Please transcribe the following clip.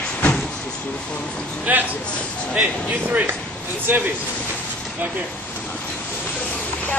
Yes. Hey, you three, and Civvy, back here.